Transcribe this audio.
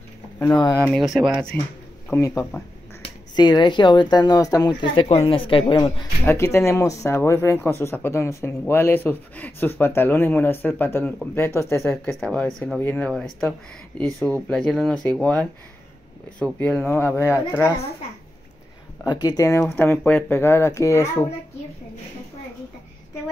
Bueno, amigos, se va así con mi papá. Sí, Regio ahorita no está muy triste con un Skype. Bueno, aquí tenemos a Boyfriend con sus zapatos no son iguales, sus pantalones, bueno, este es el pantalón completo, este es el que estaba diciendo bien esto, y su playera no es igual, su piel no, a ver atrás. Aquí tenemos, también puede pegar, aquí es su...